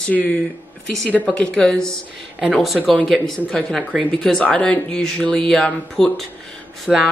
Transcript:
To fisi the pakekas and also go and get me some coconut cream, because I don't usually put flour.